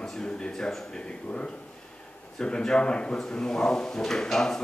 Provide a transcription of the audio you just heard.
Consiliul Județean și Prefectură. Se plângeau mai toți că nu au ofertanți.